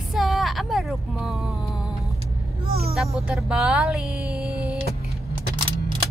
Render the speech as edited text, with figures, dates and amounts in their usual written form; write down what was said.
Ambarrukmo. Kita putar balik.